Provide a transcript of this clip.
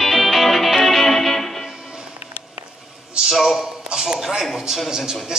So I thought, great, we'll turn us into a disco.